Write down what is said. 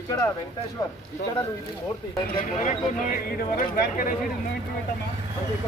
ఇక్కడ వెంకటేశ్వర్, ఇక్కడ నువ్వు ఇది మూర్తి.